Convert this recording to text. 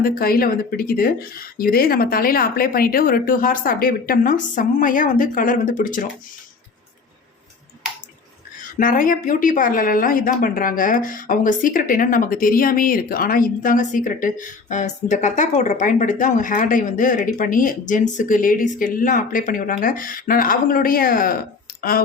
வந்து கையில் வந்து பிடிக்குது. இதே நம்ம தலையில் அப்ளை பண்ணிவிட்டு ஒரு 2 ஹார்ஸ் அப்படியே விட்டோம்னா செம்மையாக வந்து கலர் வந்து பிடிச்சிரும். நிறைய பியூட்டி பார்லர்லாம் இதான் பண்ணுறாங்க. அவங்க சீக்ரெட் என்னன்னு நமக்கு தெரியாமே இருக்குது. ஆனால் இதுதாங்க சீக்ரெட்டு. இந்த கத்தா பவுடரை பயன்படுத்தி அவங்க ஹேர் டை வந்து ரெடி பண்ணி ஜென்ஸுக்கு, லேடிஸ்க்கு எல்லாம் அப்ளை பண்ணி விட்றாங்க. நான் அவங்களுடைய.